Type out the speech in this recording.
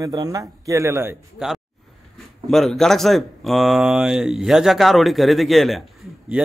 मित्रांना केलेलं आहे. बरं गडाख साहेब, ह्या ज्या कारवडी खरेदी केल्या या.